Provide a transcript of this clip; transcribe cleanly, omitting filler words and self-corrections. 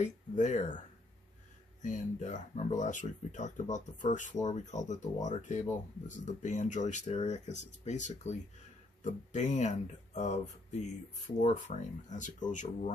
Right there. And remember last week we talked about the first floor, we called it the water table. This is the band joist area because it's basically the band of the floor frame as it goes around.